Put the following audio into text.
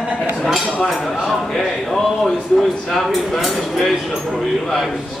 Okay. Oh, he's doing something very special for you. I can